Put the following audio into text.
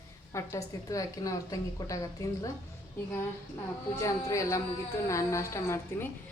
ಹೊಟ್ಟೆ ಹಸ್ತಿತ್ತು, ಆಕಿನ ಅವ್ರ ತಂಗಿ ಕೊಟ್ಟಾಗ ತಿಂದ್ಲು. ಈಗ ನಾ ಪೂಜೆ ಅಂತೂ ಎಲ್ಲ ಮುಗೀತು, ನಾನು ನಾಷ್ಟ ಮಾಡ್ತೀನಿ.